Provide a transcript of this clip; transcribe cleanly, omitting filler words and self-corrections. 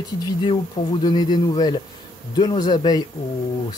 Petite vidéo pour vous donner des nouvelles de nos abeilles au